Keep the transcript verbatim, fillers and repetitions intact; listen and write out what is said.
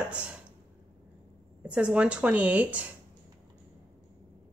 It says one twenty-eight.